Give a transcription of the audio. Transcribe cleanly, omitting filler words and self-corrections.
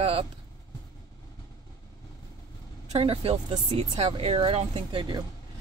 Up. I'm trying to feel if the seats have air. I don't think they do.